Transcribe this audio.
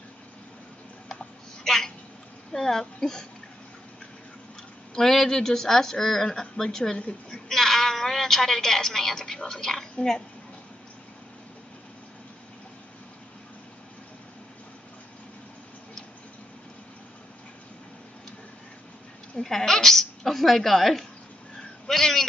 Got it. Shut up. We're gonna do just us or like two other people? No, we're gonna try to get as many other people as we can. Okay. Okay. Oops! Oh my god. We didn't mean